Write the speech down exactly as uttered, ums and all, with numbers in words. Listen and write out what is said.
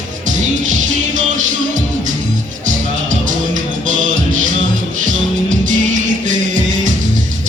নিঃসীম সুরে শ্রাবণ বর্ষণ সঙ্গীতে।